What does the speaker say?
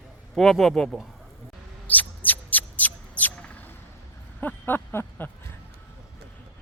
പോവാ പോവാ പോവാ പോവാ.